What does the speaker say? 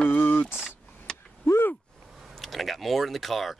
Woo! And I got more in the car.